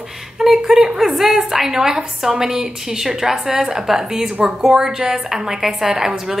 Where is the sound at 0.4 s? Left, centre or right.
Centre.